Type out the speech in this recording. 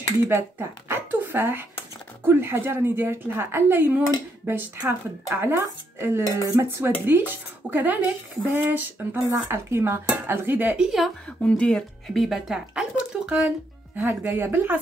حبيبات تاع التفاح. كل حاجة راني دايرت لها الليمون باش تحافظ على ما تسودليش، وكذلك باش نطلع القيمة الغذائية. وندير حبيبه تاع البرتقال هكذايا.